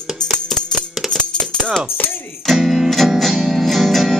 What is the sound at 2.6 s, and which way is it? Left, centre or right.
Music, centre.